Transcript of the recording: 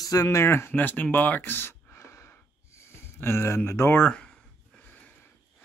In there, nesting box, and then the door.